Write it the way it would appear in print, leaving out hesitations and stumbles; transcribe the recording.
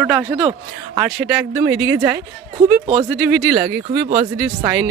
আসে তো, আর সেটা একদম এদিকে যায়, খুবই পজিটিভিটি লাগে, খুবই পজিটিভ সাইন।